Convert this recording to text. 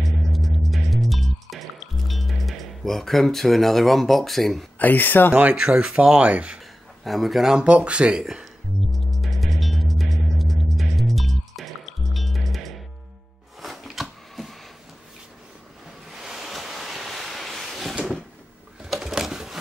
Welcome to another unboxing. Acer Nitro 5, and we're going to unbox it.